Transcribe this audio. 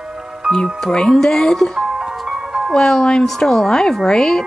You brain dead? Well, I'm still alive, right?